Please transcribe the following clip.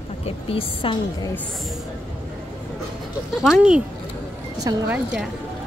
Pakai pisang, guys. Wangi pisang raja.